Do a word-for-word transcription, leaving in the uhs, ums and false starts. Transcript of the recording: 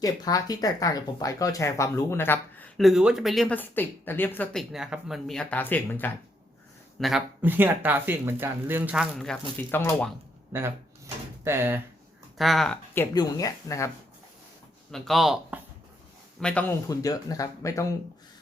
เก็บพระที่แตกต่างจากผมไปก็แชร์ความรู้นะครับ หรือว่าจะไปเลี่ยมพลาสติก แต่เลี่ยมพลาสติกเนี่ยครับมันมีอัตราเสี่ยงเหมือนกัน นะครับ มีอัตราเสี่ยงเหมือนกันเรื่องช่างนะครับบางทีต้องระวังนะครับ แต่ ถ้าเก็บอยู่อย่างเงี้ยนะครับ มันก็ ไม่ต้องลงทุนเยอะนะครับ ไม่ต้อง